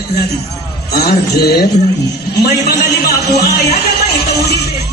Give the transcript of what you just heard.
RJ. मै बंगाली बापू आया ग मै तौरी.